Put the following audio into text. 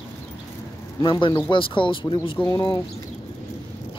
Remember in the West Coast when it was going on?